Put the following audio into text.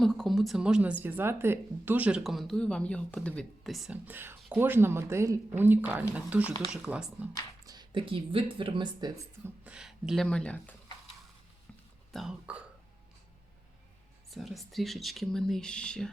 Кому це можна зв'язати, дуже рекомендую вам його подивитися. Кожна модель унікальна, дуже-дуже класна. Такий витвір мистецтва для малят. Так, зараз трішечки ми нижче.